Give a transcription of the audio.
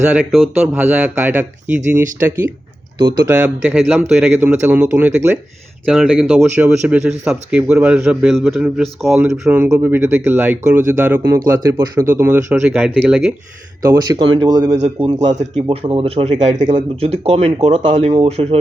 ভাজার একটা উত্তর, ভাজা কায়টা কি জিনিসটা কি, তো উত্তরটা দেখাই দিলাম। তো এর আগে তোমরা চ্যানেল নতুন হয়ে থাকলে চ্যানেলটা কিন্তু অবশ্যই অবশ্যই বেশি বেশি সাবস্ক্রাইব করে বা bell button press call notification on করবে, ভিডিও থেকে লাইক করবে। যদি আরও কোনো ক্লাসের প্রশ্ন তো তোমাদের সরাসরি গাইড থেকে লাগে তো অবশ্যই কমেন্টে বলে দেবে যে কোন ক্লাসের কী প্রশ্ন তোমাদের সরাসরি গাইড থেকে লাগবে। যদি কমেন্ট করো তাহলে আমি অবশ্যই।